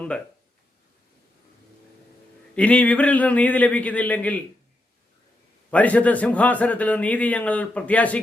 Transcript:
ഇനി ഇവരിൽ നിന്ന് നീതി ലഭിക്കുന്നില്ലെങ്കിൽ പരിശുദ്ധ സിംഹാസനത്തിൽ നിന്ന് നീതി ഞങ്ങൾ.